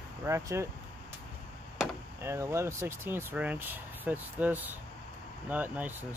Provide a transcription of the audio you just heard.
Ratchet and 11/16 wrench fits this nut nice and